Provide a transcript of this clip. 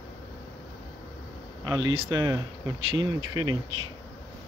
A lista é contínua, diferente.